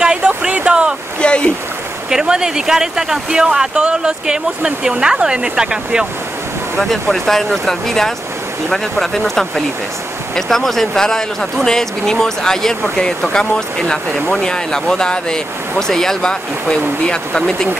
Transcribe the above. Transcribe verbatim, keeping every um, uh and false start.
Pescadito frito. ¡Yay! Queremos dedicar esta canción a todos los que hemos mencionado en esta canción. Gracias por estar en nuestras vidas y gracias por hacernos tan felices. Estamos en Zahara de los Atunes, vinimos ayer porque tocamos en la ceremonia, en la boda de José y Alba, y fue un día totalmente increíble.